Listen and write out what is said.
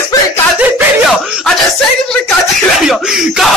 For a goddamn video! I just sang this for the goddamn video! Come